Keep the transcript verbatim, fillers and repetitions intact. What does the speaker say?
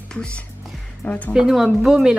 Pousse. Fais-nous un beau mélange.